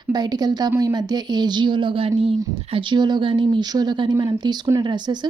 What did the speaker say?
బయటికి వెళ్తాము. ఈ మధ్య అజియోలో కానీ, అజియోలో కానీ, మీషోలో కానీ మనం తీసుకున్న డ్రెస్సెస్.